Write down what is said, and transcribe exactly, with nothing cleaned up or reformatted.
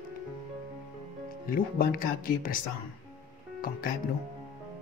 លុះបានកើតជាព្រះសង្ឃ កង្កែបនោះ។